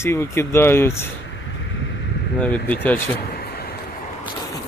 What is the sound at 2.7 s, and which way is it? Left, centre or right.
Speech, centre.